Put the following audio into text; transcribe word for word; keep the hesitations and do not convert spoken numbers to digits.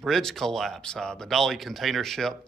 Bridge collapse. Uh, the Dali container ship.